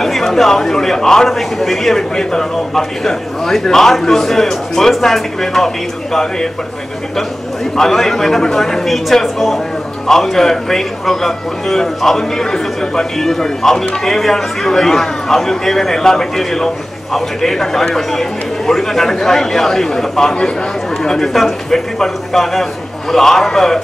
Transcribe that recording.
கல்வி வந்து அவங்களுடைய ஆளுமைக்கு பெரிய வெற்றியை தரணும் அப்படின்னு, மார்க் வந்து பர்சனாலிட்டிக்கு வேணும் அப்படின்றதுக்காக ஏற்படுத்துற இந்த திட்டம். அதனால இப்ப என்ன பண்றாங்க, டீச்சர்ஸ்க்கும் அவங்க ட்ரைனிங் ப்ரோக்ராம் கொடுத்து அவங்களையும் டிசிப்ளின் பண்ணி அவங்களுக்கு தேவையான சீருடை, அவங்களுக்கு தேவையான எல்லா மெட்டீரியலும் அவங்க டேட்டா கலெக்ட் பண்ணி ஒழுங்கா நடக்குதா இல்லையா அப்படின்றத பார்த்து இந்த திட்டம் வெற்றி பெறதுக்கான ஒரு ஆரம்ப.